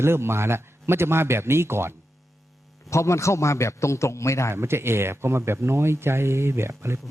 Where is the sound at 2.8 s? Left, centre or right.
Left.